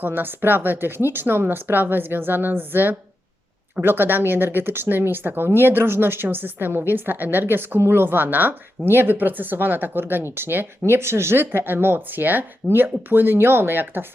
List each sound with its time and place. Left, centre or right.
0.0 s a woman's voice: right